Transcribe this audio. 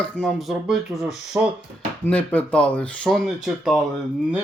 Як нам зробити уже, що не питали, що не читали, не.